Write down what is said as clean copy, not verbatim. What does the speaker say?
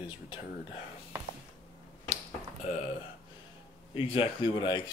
Is returned. Exactly what I